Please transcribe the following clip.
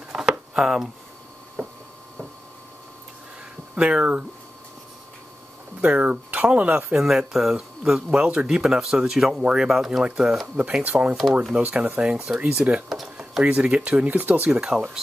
They're tall enough in that the wells are deep enough so that you don't worry about, you know, like the paint's falling forward and those kind of things. They're easy to get to, and you can still see the colors.